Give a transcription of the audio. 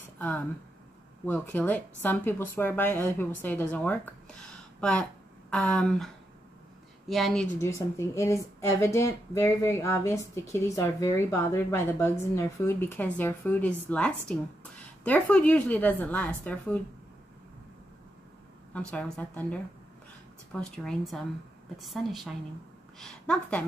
Will kill it. Some people swear by it. Other people say it doesn't work. But yeah, I need to do something. It is evident, very, very obvious that the kitties are very bothered by the bugs in their food because their food is lasting. Their food usually doesn't last. Their food, I'm sorry, was that thunder? It's supposed to rain some, but the sun is shining. Not that that